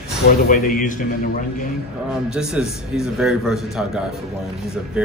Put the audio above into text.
Or the way they used him in the run game? He's a very versatile guy for one. He's a very